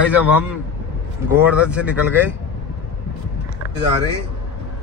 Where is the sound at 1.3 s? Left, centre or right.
Centre.